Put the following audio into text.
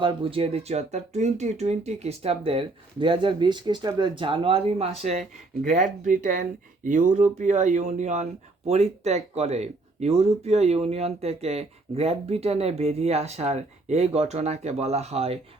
আবার বুঝিয়ে দিচ্ছি, অর্থাৎ 2020 খ্রিস্টাব্দের, 2020 খ্রিস্টাব্দের জানুয়ারি মাসে গ্রেট ব্রিটেন ইউরোপীয় ইউনিয়ন পরিত্যাগ করে। ইউরোপীয় ইউনিয়ন থেকে গ্রেট ব্রিটেনে বেরিয়ে আসার এই ঘটনাকে বলা হয়।